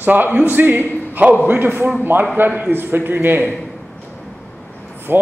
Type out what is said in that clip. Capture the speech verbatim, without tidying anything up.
So you see how beautiful marker is Fetuine.